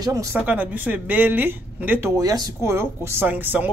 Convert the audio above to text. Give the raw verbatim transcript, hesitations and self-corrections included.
Deja mosaka na biso ebeli, nde tokoya sikoyo kosangisa yango.